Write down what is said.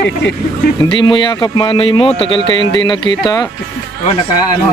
Hindi mo yakap manoy mo, tagal kayo hindi nagkita. Oh, naka ano.